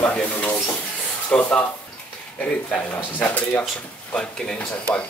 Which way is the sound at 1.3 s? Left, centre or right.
Left.